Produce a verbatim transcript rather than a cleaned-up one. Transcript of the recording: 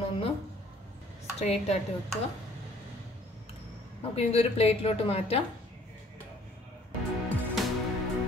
ഒന്ന് സ്ട്രെയിറ്റ് ആയിട്ട് വെക്കുക. നമുക്ക് ഇതൊരു പ്ലേറ്റിലോട്ട് മാറ്റാം.